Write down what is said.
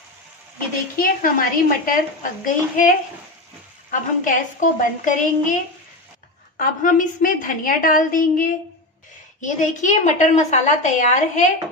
ये देखिए हमारी मटर पक गई है। अब हम गैस को बंद करेंगे। अब हम इसमें धनिया डाल देंगे। ये देखिए मटर मसाला तैयार है।